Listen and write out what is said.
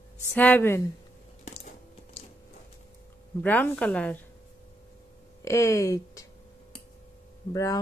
7, brown color. 8, brown.